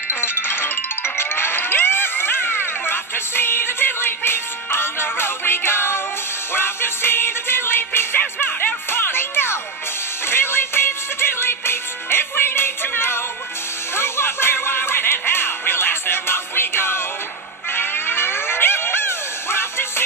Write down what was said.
We're off to see the Tiddly Peeps. On the road we go. We're off to see the Tiddly Peeps. They're smart. They're fun. They know. The Tiddly Peeps, the Tiddly Peeps. If we need to know who, what, where, why, when, and how, we'll ask them, off we go. We're off to see.